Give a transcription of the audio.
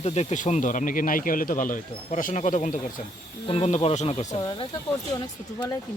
তো দেখতে সুন্দর, আপনি কি নায়িকা হলে তো ভালো হতো। পড়াশোনা কত পর্যন্ত করছেন? কোন পর্যন্ত পড়াশোনা করছেন? পড়ালেখা করছি অনেক ছোটবেলায়।